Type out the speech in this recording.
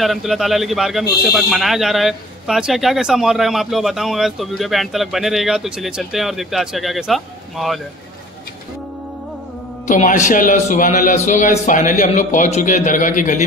रहमतुल्लाह ताला की बारगाह में उर्स पाक मनाया जा रहा है। तो आज का क्या कैसा माहौल रहेगा मैं आप लोगों को बताऊंगा, तो वीडियो पे एंड तक बने रहेगा। तो चलिए चलते हैं और देखते हैं आज का क्या कैसा माहौल है। तो माशाअल्लाह सुभान अल्लाह। So guys finally हम लोग पहुंच चुके हैं दरगाह की गली।